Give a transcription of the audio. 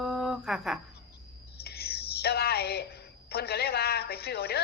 ค่ะค่ะ แต่ว่าไอ้เพิ่นก็เลยว่าไปซื้อเอาเด้